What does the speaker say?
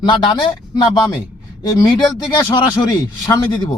না ডানে না বামে, এই মিডল থেকে সরাসরি সামনে দিয়ে দিব।